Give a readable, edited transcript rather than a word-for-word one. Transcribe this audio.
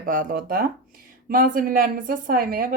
Bağlı o da. Malzemelerimizi saymaya